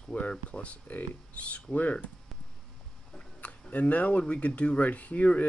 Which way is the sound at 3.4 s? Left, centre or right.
Left.